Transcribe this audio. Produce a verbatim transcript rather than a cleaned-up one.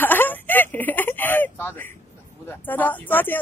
好，来抓着，扶着，抓到，抓紧。